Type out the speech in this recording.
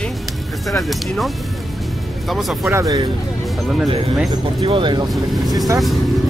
Este era el destino. Estamos afuera del Salón del Deportivo de los Electricistas.